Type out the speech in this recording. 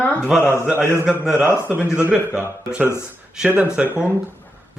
Dwa razy, a ja zgadnę raz, to będzie dogrywka. Przez 7 sekund.